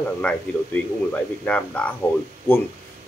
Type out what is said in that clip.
Lần này thì đội tuyển U17 Việt Nam đã hội quân.